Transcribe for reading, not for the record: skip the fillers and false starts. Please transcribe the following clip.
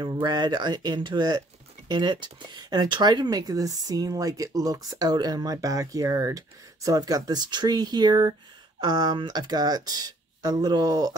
red in it. And I try to make this scene like it looks out in my backyard. So I've got this tree here. I've got a little